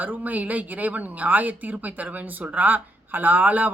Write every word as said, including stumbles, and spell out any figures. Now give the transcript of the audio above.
மறுமையில இறைவன் நியாய தீர்ப்பை தருவேன்னு சொல்றான். ஹலாலா.